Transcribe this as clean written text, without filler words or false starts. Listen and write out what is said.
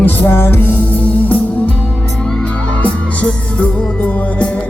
ฉัน ฉันรู้ตัวเอง